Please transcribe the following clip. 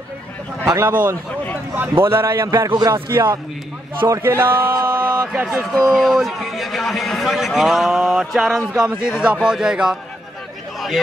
अगला ball, bowler I, umpire को cross किया, शॉट खेला, कैच स्कूल और 4 रन का मजीद इजाफा हो जाएगा।